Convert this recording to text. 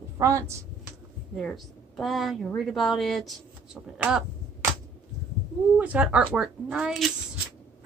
The front. There's the back. You can read about it. Let's open it up. Ooh, it's got artwork. Nice.